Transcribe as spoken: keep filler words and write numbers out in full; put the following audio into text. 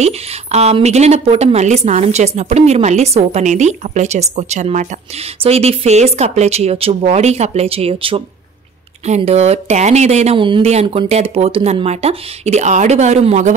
మిగిలిన పూట మళ్ళీ స్నానం చేసినప్పుడు మీరు మళ్ళీ సోప్ అనేది అప్లై చేసుకోవచ్చు అనమాట. సో ఇది ఫేస్కి అప్లై చేయొచ్చు, బాడీకి అప్లై చేయొచ్చు. అండ్ ట్యాన్ ఏదైనా ఉంది అనుకుంటే అది పోతుందన్నమాట. ఇది ఆడువారు మగ.